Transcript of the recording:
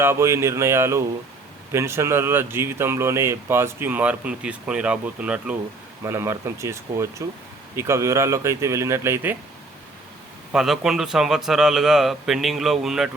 రాబోయే నిర్ణయాలు పెన్షనర్ల జీవితంలోనే పాజిటివ్ మార్పును తీసుకొని రాబోతున్నట్లు మనం అర్థం చేసుకోవచ్చు. ఇక వివరాల్లోకి అయితే వెళ్ళినట్లయితే, 11 సంవత్సరాలుగా పెండింగ్లో ఉన్నటువంటి